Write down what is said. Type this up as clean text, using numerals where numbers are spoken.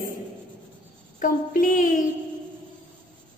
Complete.